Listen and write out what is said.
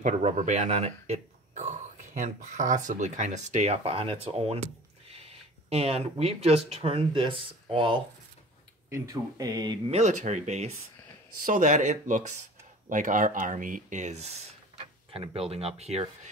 Put a rubber band on it, it can possibly kind of stay up on its own. And we've just turned this all into a military base so that it looks like our army is kind of building up here.